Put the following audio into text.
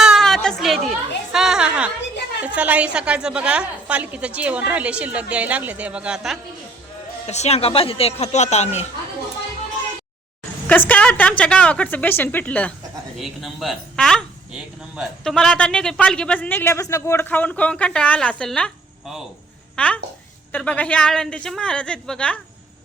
हा, तसली आहे ती. हा हा हा तर चला, हे सकाळचं बघा पालखीचं जेवण राहिले शिल्लक द्यायला लागले ते बघा आता. तर शेंगा भाजी ते खातो आता आम्ही. कस काय वाटतं आमच्या गावाकडचं बेसन पिठलं? एक नंबर. हा. एक नंबर. तुम्हाला आता पालखी बस निघल्यापासून गोड खाऊन खाऊन कंटाळा आला असेल ना? हो. हा, तर बघा, हे आळंदीचे महाराज आहेत बघा.